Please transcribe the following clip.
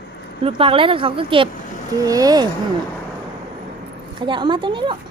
หลุดปากแล้วเขาก็เก็บโอเค ขยะออกมาตรงนี้ลูก